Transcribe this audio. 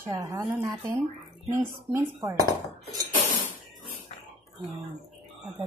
Siya, halo natin. Minced pork. Ayan.